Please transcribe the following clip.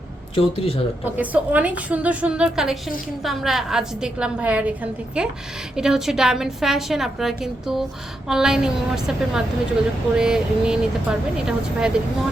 34,000 টাকা। ওকে, সো অনেক সুন্দর সুন্দর কালেকশন কিন্তু আমরা আজ দেখলাম ভাইয়ার এখান থেকে। এটা হচ্ছে ডায়মন্ড ফ্যাশন, আপনারা কিন্তু অনলাইন ইমো হোয়াটসঅ্যাপের মাধ্যমে যোগাযোগ করে নিয়ে নিতে পারবেন। এটা হচ্ছে ভাইয়াদের ইমো।